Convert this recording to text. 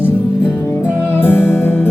(no speech)